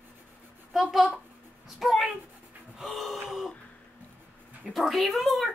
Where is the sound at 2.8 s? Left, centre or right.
Centre.